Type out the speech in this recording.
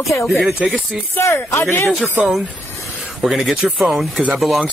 Okay. You're going to take a seat. Sir, we're going to get your phone. We're going to get your phone because that belongs.